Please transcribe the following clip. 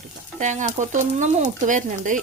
തേങ്ങാക്കൊത്തൊന്ന് മൂത്ത് വരുന്നുണ്ട്.